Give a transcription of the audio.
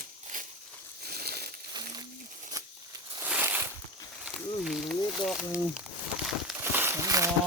ตรงนี้ดอกหนึ่ง สองดอ